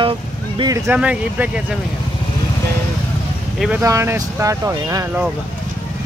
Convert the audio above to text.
भीड़ जमेगी, इब्बे के जमेगी, इबे तो आने स्टार्ट होए हैं लोग।